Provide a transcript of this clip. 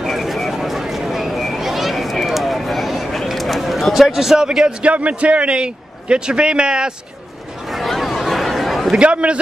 Protect yourself against government tyranny. Get your V-mask. If the government is